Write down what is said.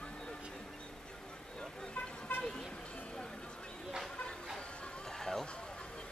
What the hell?